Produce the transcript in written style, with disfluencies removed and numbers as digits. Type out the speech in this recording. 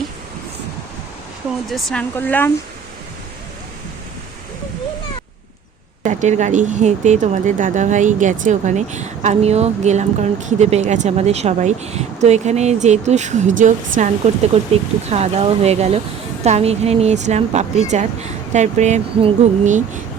সমুদ্রে স্নান করলাম। চাটের গাড়িতে তোমাদের দাদাভাই গেছে ওখানে, আমিও গেলাম কারণ খিদে পেয়ে গেছে আমাদের সবাই। তো এখানে যেহেতু সুযোগ, স্নান করতে করতে একটু খাওয়া দাওয়া হয়ে গেল। তো আমি এখানে নিয়েছিলাম পাপড়ি চাট, তারপরে ঘুগনি।